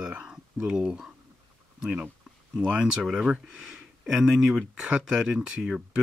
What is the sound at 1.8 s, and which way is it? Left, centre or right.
Speech, right.